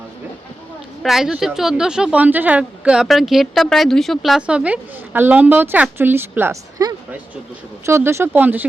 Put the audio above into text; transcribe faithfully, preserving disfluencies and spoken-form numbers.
Price হচ্ছে চোদ্দোশো পঞ্চাশ। আর আপনার ঘেরটা প্রায় দুইশো প্লাস হবে, আর লম্বা হচ্ছে আটচল্লিশ প্লাস। হ্যাঁ, চোদ্দোশো পঞ্চাশ।